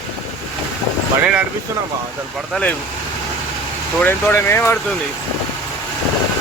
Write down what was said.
బండి నడిపిస్తున్నాం బా, అసలు పడతలేదు. తోడేం తోడేమే పడుతుంది.